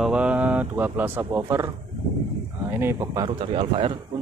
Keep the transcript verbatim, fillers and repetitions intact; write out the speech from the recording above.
Bawa dua belas subwoofer. Nah, ini box baru dari Alpha R.